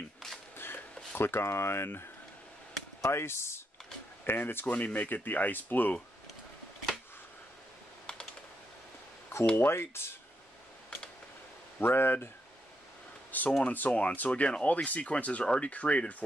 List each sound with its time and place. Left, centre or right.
0.6 s a sound: left
3.0 s speech: left
4.3 s speech: left
4.7 s speech: left
8.1 s computer keyboard: left
9.6 s speech: left
11.8 s speech: left
13.3 s a sound: left
13.7 s speech: left